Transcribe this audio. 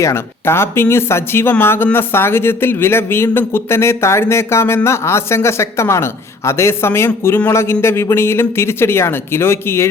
Tapping സജീവമാകുന്ന സാഹചര്യത്തിൽ വില വീണ്ടും കുത്തനെ താഴ്ന്നേക്കാമെന്ന ആശങ്ക ശക്തമാണ്. അതേസമയം കുരുമുളകിന്റെ വിപണിയിലും തിരിച്ചടിയാണ്. കിലോയ്ക്ക്